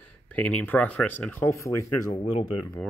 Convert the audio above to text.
Painting progress, and hopefully there's a little bit more.